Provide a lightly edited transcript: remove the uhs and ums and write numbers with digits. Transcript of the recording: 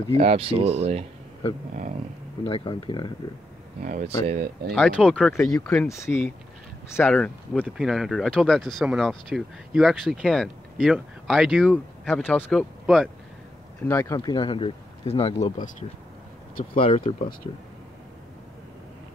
Absolutely. Of Nikon P900. I would say that. I told Kirk that you couldn't see Saturn with the P900. I told that to someone else too. You actually can. You know, I do have a telescope, but the Nikon P900 is not a globe buster. It's a flat earther buster.